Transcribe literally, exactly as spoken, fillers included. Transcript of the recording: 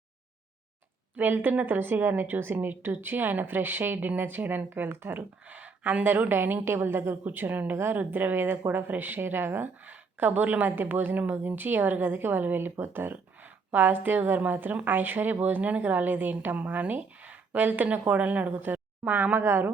వెళ్తున్న తులసి గారిని చూసి నిట్టూర్చి ఆయన ఫ్రెష్ అయ్యి డిన్నర్ చేయడానికి వెళ్తారు. అందరూ డైనింగ్ టేబుల్ దగ్గర కూర్చొని ఉండగా రుద్రవేద కూడా ఫ్రెష్ అయ్యి రాగా కబుర్ల మధ్య భోజనం ముగించి ఎవరి గదికి వాళ్ళు వెళ్ళిపోతారు. వాసుదేవ్ గారు మాత్రం ఐశ్వర్య భోజనానికి రాలేదేంటమ్మా అని వెళ్తున్న కోడల్ని అడుగుతారు. మామగారు.